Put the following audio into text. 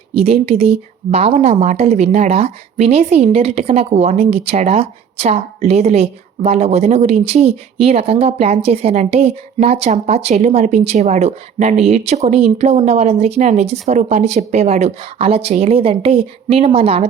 ఇదేంటిది, బావ నా మాటలు విన్నాడా? వినేసి ఇండైరెక్ట్గా నాకు వార్నింగ్ ఇచ్చాడా? చా లేదులే, వాళ్ళ వదిన గురించి ఈ రకంగా ప్లాన్ చేశానంటే నా చంప చెల్లు మనిపించేవాడు. నన్ను ఈడ్చుకొని ఇంట్లో ఉన్న వాళ్ళందరికీ నా నిజ స్వరూపాన్ని చెప్పేవాడు. అలా చేయలేదంటే నేను మా నాన్న.